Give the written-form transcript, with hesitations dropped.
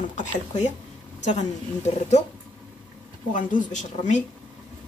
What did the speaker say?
نبقى بحال هكايا حتى غنبردو وغندوز باش نرمي.